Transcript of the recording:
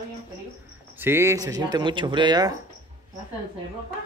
Sí, se siente mucho frío allá.